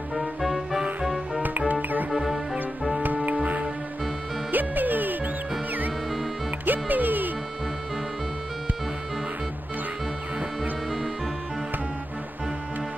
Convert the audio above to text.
Yippee! Yippee!